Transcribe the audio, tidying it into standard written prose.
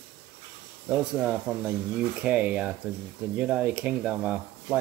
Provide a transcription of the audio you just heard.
Those from the UK, the United Kingdom,